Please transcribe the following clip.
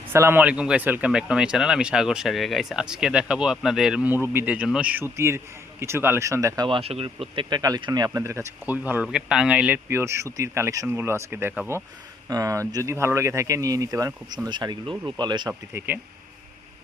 সালামু আলাইকুম guys, welcome back to my channel. আমি সাগর শাড়ির। গাইস, আজকে দেখাবো আপনাদের মুরব্বীদের জন্য সুতির কিছু কালেকশন দেখাবো। আশা করি প্রত্যেকটা কালেকশনই আপনাদের কাছে খুবই ভালো লাগবে। টাঙ্গাইলের পিওর সুতির কালেকশনগুলো আজকে দেখাবো। যদি ভালো লেগে থাকে নিয়ে নিতে পারেন খুব সুন্দর শাড়িগুলো রূপালয় শপটি থেকে।